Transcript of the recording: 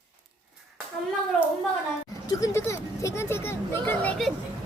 엄마 그럼 엄마가 나 두근두근, 태근태근, 내근내근.